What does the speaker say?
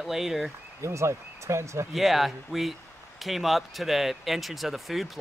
Later. It was like 10 seconds later. Yeah, We came up to the entrance of the food plot.